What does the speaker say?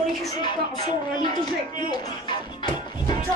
12 şuttan sonra bitecek yok.